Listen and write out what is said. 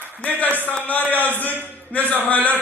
Ne destanlar yazdık, ne zaferler.